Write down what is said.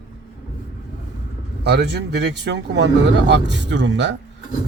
Aracın direksiyon kumandaları aktif durumda.